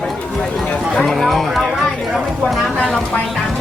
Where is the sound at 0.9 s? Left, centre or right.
Centre.